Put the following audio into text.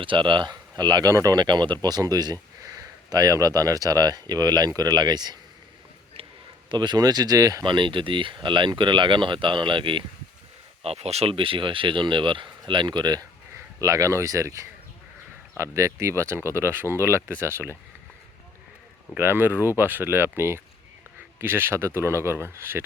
চারা লাগানোটা অনেক আমাদের পছন্দ হয়েছে, তাই আমরা ধানের চারা এভাবে লাইন করে লাগাইছি। তবে শুনেছি যে মানে যদি লাইন করে লাগানো হয় তাহলে নাকি ফসল বেশি হয়, সেজন্য এবার লাইন করে লাগানো হয়েছে আর কি। আর দেখতেই পাচ্ছেন কতটা সুন্দর লাগতেছে আসলে। গ্রামের রূপ আসলে আপনি কিসের সাথে তুলনা করবেন সেটা।